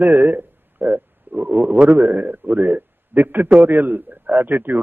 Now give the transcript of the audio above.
ஒரு dictatorial attitude.